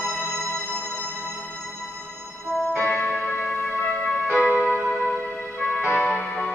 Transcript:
(no speech)